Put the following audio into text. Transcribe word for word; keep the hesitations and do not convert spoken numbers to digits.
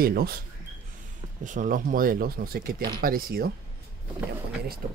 Esos son los modelos, no sé qué te han parecido. Voy a poner esto.